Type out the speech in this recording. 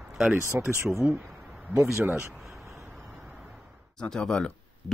Allez, santé sur vous, bon visionnage. Intervalles.